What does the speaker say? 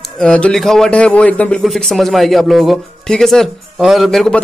जो लिखा हुआ है वो एकदम बिल्कुल फिक्स समझ में आएगी आप लोगों को, ठीक है सर। और मेरे को पता।